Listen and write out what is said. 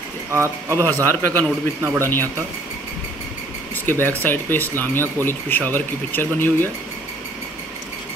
आप अब 1000 रुपये का नोट भी इतना बड़ा नहीं आता। इसके बैक साइड पे इस्लामिया कॉलेज पेशावर की पिक्चर बनी हुई है।